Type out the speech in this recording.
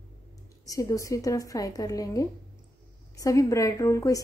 इसे दूसरी तरफ फ्राई कर लेंगे। सभी ब्रेड रोल को इसी।